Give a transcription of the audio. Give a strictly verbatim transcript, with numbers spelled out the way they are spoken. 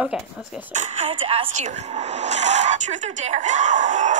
Okay, let's get started. I have to ask you, truth or dare?